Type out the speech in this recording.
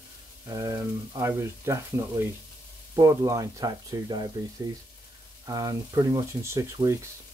I was definitely borderline type 2 diabetes, and pretty much in 6 weeks.